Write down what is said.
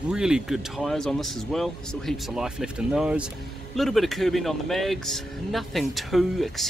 Really good tyres on this as well, still heaps of life left in those. A little bit of curbing on the mags, nothing too